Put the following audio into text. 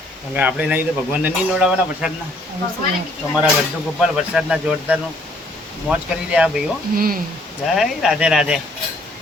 કારણ કે આપણે નહીં તો ભગવાનને નહીં નવડાવવાના વરસાદના. તો અમારા લડ્ડુ ગોપાલ વરસાદના જોરદારનું મોજ કરી રહ્યા ભાઈઓ. જય રાધે રાધે.